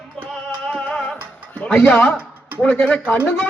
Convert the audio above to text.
ஐயா, உனக்கு என்ன கண்ணுங்க?